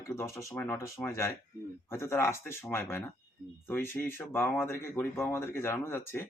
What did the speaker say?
কেউ 10টার সময় 9টার সময় যায়, হয়তো তারা আসতে সময় পায় না। তো সেই সব বাবা মাদেরকে, গরিব বাবা মাদেরকে জানানো যাচ্ছে।